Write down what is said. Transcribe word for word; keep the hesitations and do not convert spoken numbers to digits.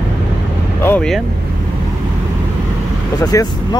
Todo bien. Pues así es, ¿no?